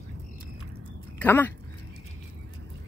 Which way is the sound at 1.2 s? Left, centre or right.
Centre.